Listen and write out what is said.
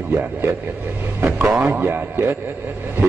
Già chết. Có già chết thì.